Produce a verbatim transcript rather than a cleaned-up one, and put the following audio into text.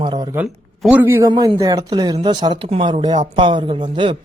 அவர்கள். பூர்வீகமாக இந்த இடத்துல இருந்த சரத்குமாருடைய அப்பா அவர்கள் வந்து.